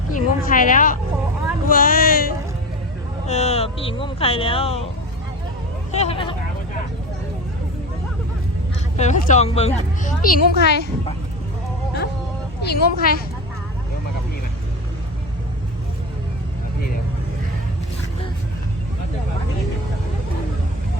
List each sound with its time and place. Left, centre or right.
0.1 s a woman's voice: left
5.9 s a woman's voice: centre
9.0 s a woman's voice: left
12.6 s a woman's voice: left